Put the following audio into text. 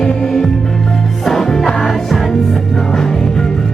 สบตาฉันสักหน่อย